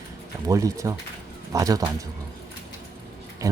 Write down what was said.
자, 멀리 있죠? 맞아도 안 죽어.